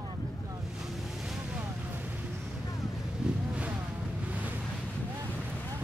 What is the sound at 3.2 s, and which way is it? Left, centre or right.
Vehicle, centre.